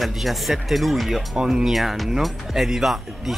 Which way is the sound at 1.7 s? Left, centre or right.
Centre.